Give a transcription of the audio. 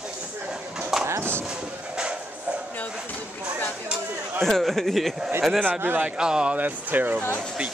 Ask. No, because it'd be crappy music. Yeah. And then I'd be like, oh, that's terrible. Be